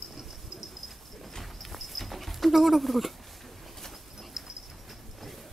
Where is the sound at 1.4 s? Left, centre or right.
Centre.